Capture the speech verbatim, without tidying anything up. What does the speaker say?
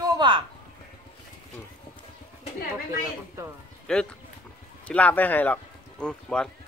บ่ เดี๋ยวสิลาบไปให้หรอกอืมบอล